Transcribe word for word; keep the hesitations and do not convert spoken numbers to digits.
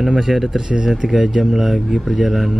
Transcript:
Masih ada tersisa tiga jam lagi perjalanan.